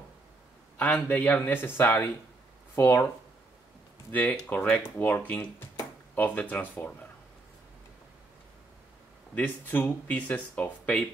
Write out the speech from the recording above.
and they are necessary for the correct working of the transformer. These two pieces of paper.